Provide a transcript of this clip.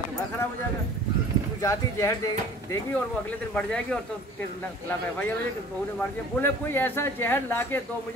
तो बड़ा खराब हो जाएगा, तू जाती जहर देगी और वो अगले दिन मर जाएगी और तो तेरे खिलाफ FIR हो जाएगी, बहू ने मार दिया। बोले कोई ऐसा जहर ला के दो मुझे।